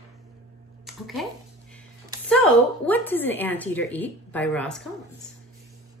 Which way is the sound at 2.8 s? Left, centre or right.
Centre.